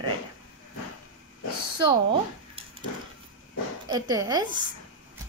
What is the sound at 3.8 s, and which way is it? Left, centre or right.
Speech, centre.